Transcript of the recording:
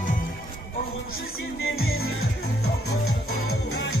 Ұғыншы сен де мені.